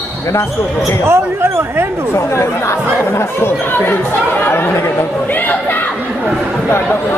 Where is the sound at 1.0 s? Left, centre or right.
Right.